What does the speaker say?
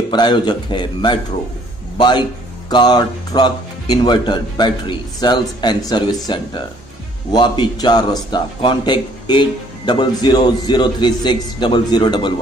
प्रायोजक है Metro bike, car, truck, inverter, battery sales and service centre, Vapi 4 Rasta. Contact 8000360011.